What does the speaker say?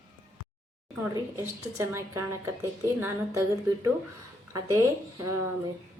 ನೋಡಿರಿ, ಎಷ್ಟು ಚೆನ್ನಾಗಿ ಕಾಣಕತ್ತೈತಿ. ನಾನು ತೆಗೆದ್ಬಿಟ್ಟು ಅದೇ.